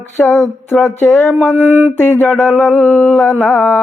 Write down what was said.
నక్షత్ర చేమంతి జడలల్లన.